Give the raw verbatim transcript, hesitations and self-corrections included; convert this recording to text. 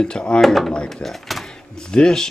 Into iron like that. This